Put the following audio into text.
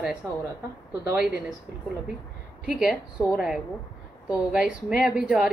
ऐसा हो रहा था, तो दवाई देने से बिल्कुल अभी ठीक है, सो रहा है वो। तो गाइस मैं अभी जा रही।